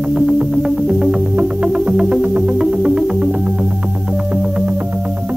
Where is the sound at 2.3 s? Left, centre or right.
Centre.